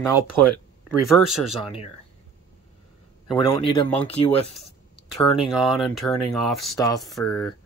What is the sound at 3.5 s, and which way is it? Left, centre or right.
Speech, centre.